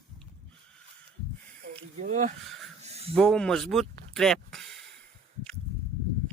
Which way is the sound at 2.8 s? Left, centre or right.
Centre.